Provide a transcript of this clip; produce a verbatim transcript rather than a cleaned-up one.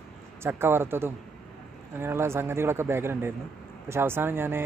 ചക്ക വറുത്തതും അങ്ങനെയുള്ള സംഗതികളൊക്കെ ബാഗിലുണ്ടായിരുന്നു. പക്ഷെ അവസാനം ഞാൻ.